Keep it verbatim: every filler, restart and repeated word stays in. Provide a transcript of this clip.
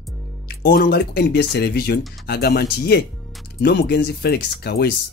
Ono ng'ali ku N B S Television agamba nti ye n'omugenzi Felix Kaweesi.